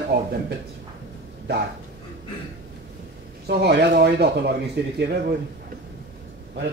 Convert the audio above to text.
Avdempet der. Så har jeg da i datalagringsdirektivet, hvor har jeg